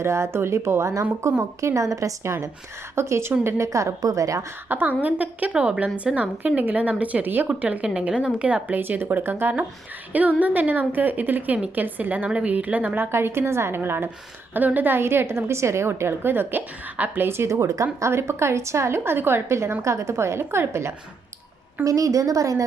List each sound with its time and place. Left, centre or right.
0.0 s a woman's voice: right
3.4 s a woman's voice: right
4.7 s a woman's voice: right
5.5 s a woman's voice: centre
13.1 s a woman's voice: right
14.5 s a woman's voice: right
17.5 s a woman's voice: right
18.0 s a woman's voice: right
21.8 s a woman's voice: right